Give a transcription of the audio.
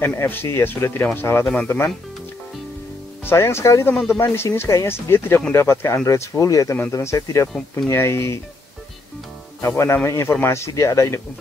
NFC ya sudah tidak masalah teman-teman. Sayang sekali teman-teman, di sini kayaknya dia tidak mendapatkan Android 10 ya teman-teman. Saya tidak mempunyai apa namanya informasi dia ada.